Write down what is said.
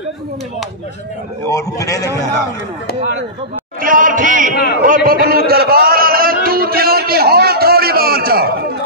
اور اتے لے لے۔ تیار تھی، او ببلو دربار والے، توں تیار تھی، ہݨ تاڑی مار چا۔